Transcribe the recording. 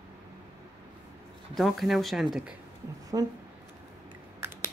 Donc هنا واش عندك؟ عفوا.